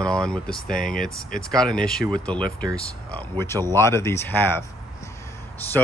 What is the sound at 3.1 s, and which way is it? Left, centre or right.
Speech, centre.